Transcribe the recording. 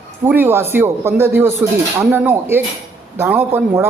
પુરીવાસીઓ 15 દિવસ સુધી અન્નનો એક દાણો પણ મોઢા.